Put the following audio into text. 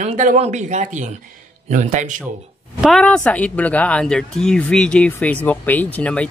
Ng dalawang bigating noontime show. Para sa Eat Bulaga under TVJ Facebook page na may